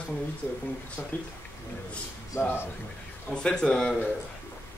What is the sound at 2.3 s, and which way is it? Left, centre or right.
Speech, left.